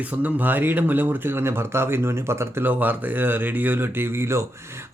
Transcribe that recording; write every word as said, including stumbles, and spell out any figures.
സ്വന്തം ഭാര്യയുടെ മുല മുറിച്ച് കളഞ്ഞ ഭർത്താവ് എന്ന് പറഞ്ഞ് പത്രത്തിലോ വാർത്ത റേഡിയോയിലോ ടി വിയിലോ.